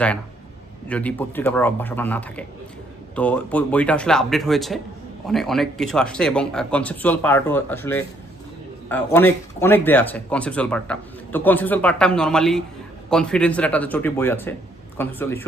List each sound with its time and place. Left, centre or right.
0.9 s a man's voice: centre